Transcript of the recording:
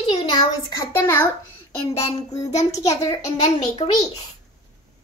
To do now is cut them out and then glue them together and then make a wreath.